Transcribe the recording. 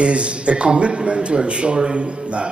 Is a commitment to ensuring that.